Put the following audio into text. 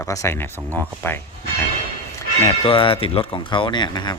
เราก็ใส่แหนบสองงอเข้าไปนะครับ แหนบตัวติดรถของเขาเนี่ยนะครับ